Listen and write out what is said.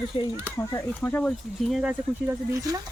সেই শশা, এই শশা বলছি, ঝিঙে গাছে, কুচি গাছে দিয়েছিলাম।